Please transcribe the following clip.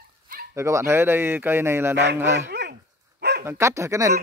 Đây các bạn thấy đây, cây này là đang cắt. Cái này.